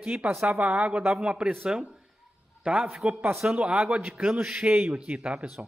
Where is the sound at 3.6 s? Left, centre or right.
Centre.